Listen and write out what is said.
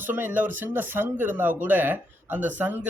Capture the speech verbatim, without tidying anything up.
இல்லை, ஒரு சின்ன சங்கு இருந்தால் கூட அந்த சங்கு.